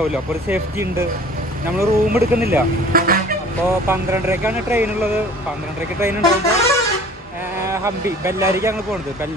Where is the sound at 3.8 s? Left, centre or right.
Centre.